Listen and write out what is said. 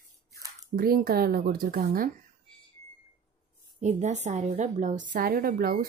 Green கலரில் கொடுத்துருக்காங்க. இதுதான் சாரியோட ப்ளவுஸ். சாரியோட ப்ளவுஸ்.